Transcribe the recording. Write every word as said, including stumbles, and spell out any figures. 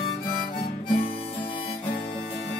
(no speech)